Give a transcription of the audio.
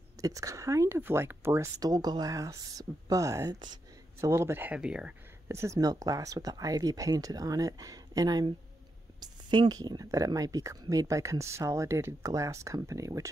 It's kind of like Bristol glass, but it's a little bit heavier. This is milk glass with the ivy painted on it, and I'm thinking that it might be made by Consolidated Glass Company, which